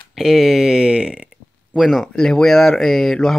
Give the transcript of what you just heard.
Bueno, les voy a dar los